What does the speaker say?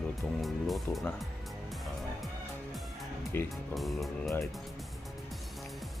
Lutong luto na. Okay, alright.